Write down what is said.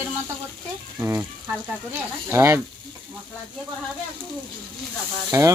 মতো করতে হালকা করে। হ্যাঁ। মশলা দিয়ে করা হবে একটু। হ্যাঁ।